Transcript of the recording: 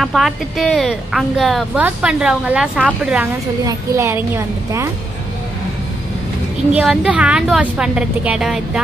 நான் பார்த்துட்டு அங்கே ஒர்க் பண்ணுறவங்கெல்லாம் சாப்பிட்றாங்கன்னு சொல்லி நான் கீழே இறங்கி வந்துட்டேன். இங்கே வந்து ஹேண்ட் வாஷ் பண்ணுறதுக்கு இடம் இதுதான்.